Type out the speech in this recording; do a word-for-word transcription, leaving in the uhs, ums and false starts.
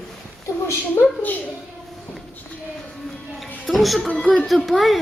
Тому що ми Тому що какой-то парень.